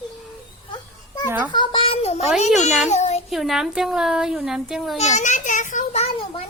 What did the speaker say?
น่าจะเข้าบ้านหนูมา โอ้ยหิวน้ แน่ๆเลย ำหิวน้ำจังเลยหิวน้ำจังเลย แมวน่าจะเข้าบ้านหนูมา